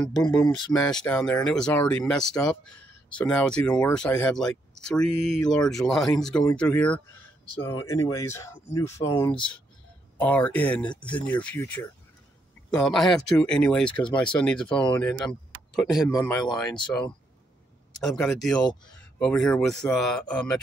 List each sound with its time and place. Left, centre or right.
0.0 s speech: centre; by 9.5 s left
10.1 s speech: centre
16.1 s speech: centre
17.9 s speech: centre